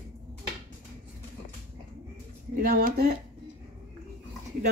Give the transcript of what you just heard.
You don't want that? You don't.